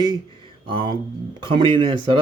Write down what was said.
ખમણીને સરસ.